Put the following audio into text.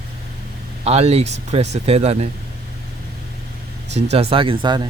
알리익스프레스 대단해. 진짜 싸긴 싸네.